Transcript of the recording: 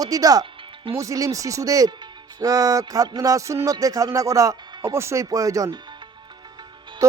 প্রতিটা মুসলিম শিশুদের খাতনা, সুন্নতে খাতনা করা অবশ্যই প্রয়োজন। তো।